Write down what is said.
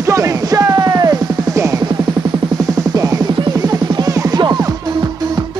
Johnny J! Jump.